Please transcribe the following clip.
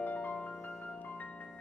(no speech)